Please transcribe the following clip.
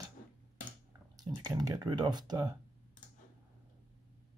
And you can get rid of the